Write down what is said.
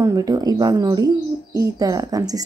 ಅಂದ್ಬಿಟ್ಟು ಇವಾಗ ನೋಡಿ ಈ ಥರ.